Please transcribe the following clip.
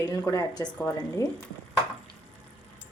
కూడా యాడ్ చేసుకోవాలండి.